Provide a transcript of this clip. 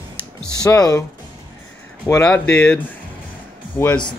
So what I did was